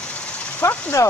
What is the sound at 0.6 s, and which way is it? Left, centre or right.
Speech, left.